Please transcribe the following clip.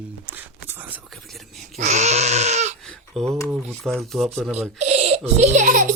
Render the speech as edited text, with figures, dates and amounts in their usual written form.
Mutfağınıza bakabilir miyim? Gezebilir miyim? Oo, mutfağın dolaplarına bak. Oo.